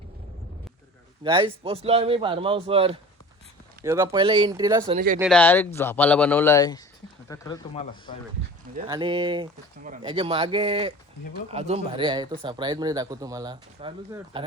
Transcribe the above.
गाईस, पोचलो आम्ही फार्म हाऊसवर. योगा पहिल्या एंट्रीला सनी शेटने डायरेक्ट झोपाला बनवलाय. आता खरंच तुम्हाला प्रायव्हेट म्हणजे आणि याच्या मागे अजून भारी आहे, तो सरप्राईज मध्ये दाखवतो तुम्हाला. चालूच आहे.